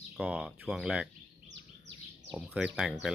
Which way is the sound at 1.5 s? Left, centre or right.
Right.